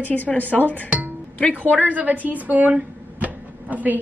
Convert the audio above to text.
A teaspoon of salt. 3/4 of a teaspoon of